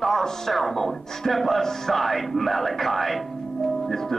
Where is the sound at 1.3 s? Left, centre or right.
Centre.